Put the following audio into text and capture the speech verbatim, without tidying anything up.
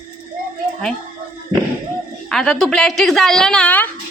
हाय. आता तू प्लॅस्टिक जाळलं ना.